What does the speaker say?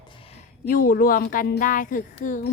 อยู่รวมกันได้คือ